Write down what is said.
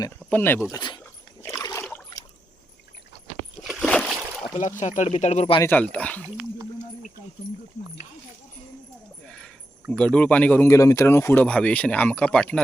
आपण नाही बघत. आपला साताड बिताडभर पाणी चालता. गडूळ पाणी करून गेलो मित्रांनो पुढं भावेश आणि आमका पाटणा.